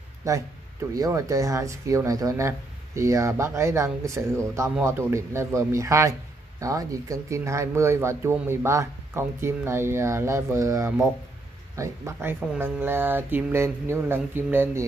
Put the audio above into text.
Đây, chủ yếu là chơi hai skill này thôi anh em. Thì bác ấy đang cái sở hữu tam hoa tụ đỉnh level 12. Đó, dị cân kinh 20 và chuông 13. Con chim này level 1. Đấy, bác ấy không nâng chim lên, nếu nâng chim lên thì.